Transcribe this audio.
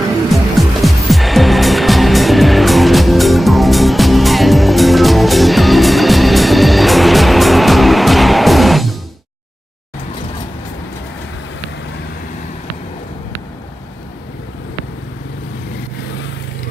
(no speech)